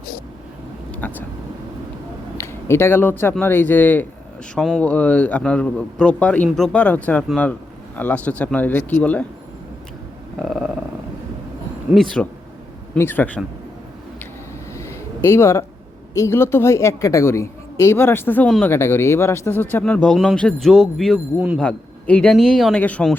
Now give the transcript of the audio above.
আচ্ছা, এটা গেল হচ্ছে আপনার এই যে আপনার প্রপার ইমপ্রপার হচ্ছে আপনার লাস্ট হচ্ছে আপনার এটা কি বলে মিশ্র, মিক্সড ফ্র্যাকশন। এইবার এইগুলো তো ভাই এক ক্যাটাগরি, এইবার আসতেছে অন্য ক্যাটাগরি। এইবার আসতেছে হচ্ছে আপনার ভগ্নাংশের যোগ বিয়োগ গুণ ভাগ, এইটা নিয়েই অনেকের সমস্যা।